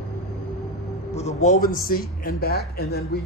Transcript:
With a woven seat and back, and then we